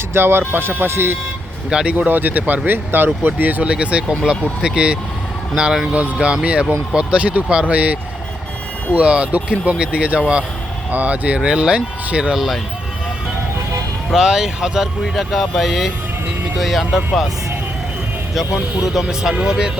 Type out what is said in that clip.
যাওয়ার পাশাপাশি গাড়ি ঘোড়াও যেতে পারবে। তার উপর দিয়ে চলে গেছে কমলাপুর থেকে নারায়ণগঞ্জগামী এবং পদ্মা সেতু পার হয়ে দক্ষিণবঙ্গের দিকে যাওয়া যে রেল লাইন, সে রেল লাইন। প্রায় 1000 কোটি টাকা ব্যয়ে নির্মিত এই আন্ডারপাস যখন পুরো দমে চালু হবে।